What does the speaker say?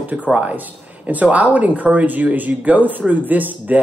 To Christ. And so I would encourage you as you go through this day.